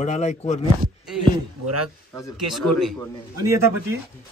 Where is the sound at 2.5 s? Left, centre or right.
Centre.